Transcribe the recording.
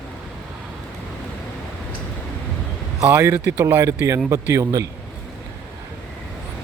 1981-ൽ.